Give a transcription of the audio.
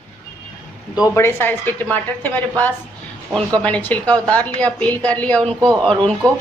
दो बड़े साइज़ के टमाटर थे मेरे पास, उनको मैंने छिलका उतार लिया, पील कर लिया उनको, और उनको।